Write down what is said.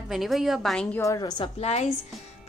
Whenever you are buying your supplies,